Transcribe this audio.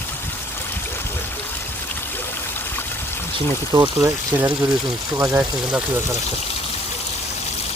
İçindeki tortu ve şeyleri görüyorsunuz. Çok acayip şekilde akıyor arkadaşlar.